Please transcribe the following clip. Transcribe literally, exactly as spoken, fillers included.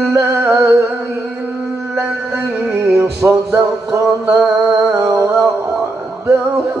لله الذي صدقنا وعده.